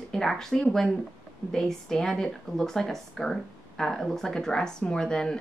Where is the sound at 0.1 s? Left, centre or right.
Centre.